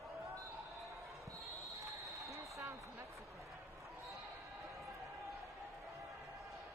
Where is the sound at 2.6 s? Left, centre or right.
Right.